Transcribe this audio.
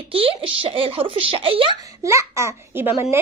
الحروف الشقية؟ لا، يبقى ملناش.